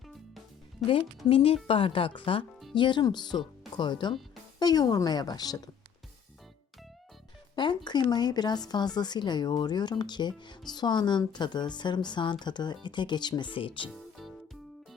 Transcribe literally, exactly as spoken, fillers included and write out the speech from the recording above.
Ve mini bardakla yarım su koydum ve yoğurmaya başladım. Ben kıymayı biraz fazlasıyla yoğuruyorum ki soğanın tadı, sarımsağın tadı ete geçmesi için.